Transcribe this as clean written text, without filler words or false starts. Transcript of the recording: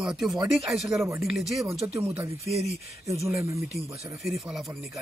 त्यो भर्डिक्ट आइसकेर भर्डिक्टले जे भन्छ त्यो मुताबिक फेरि यो जुलाईमा मिटिङ बसेर फेरि फलाफल निकाल्ने।